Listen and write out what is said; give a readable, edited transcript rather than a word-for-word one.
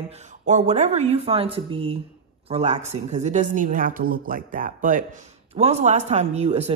Or whatever you find to be relaxing, because it doesn't even have to look like that. But when was the last time you